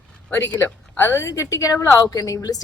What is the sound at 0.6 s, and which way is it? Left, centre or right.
A woman's voice, left.